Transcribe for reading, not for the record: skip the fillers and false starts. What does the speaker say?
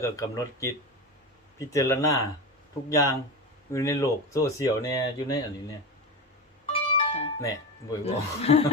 ก็กำหนดจิต พิจารณาทุกอย่างอยู่ในโลกโซเชียลแน่อยู่ในอันนี้แน่ ค่ะ แน่บ่อยบอก